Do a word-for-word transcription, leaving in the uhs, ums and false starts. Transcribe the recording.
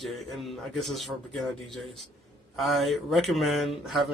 And I guess this is for beginner D Js. I recommend having